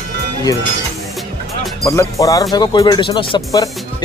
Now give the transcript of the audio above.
ये देखिए मतलब, और R15 का कोई भी एडिशन हो सब पर।